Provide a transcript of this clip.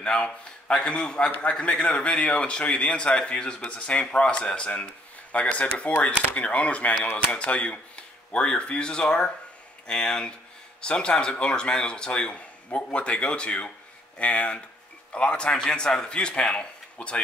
Now, I can make another video and show you the inside fuses, but it's the same process. And like I said before, you just look in your owner's manual and it's going to tell you where your fuses are. And sometimes the owner's manuals will tell you what they go to, and a lot of times the inside of the fuse panel will tell you.